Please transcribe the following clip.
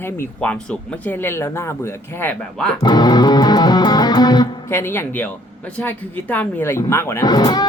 ให้มีความสุข ไม่ใช่เล่นแล้วน่าเบื่อแค่แบบว่า แค่นี้อย่างเดียว ไม่ใช่คือกีตาร์มีอะไรอีกมากกว่านั้น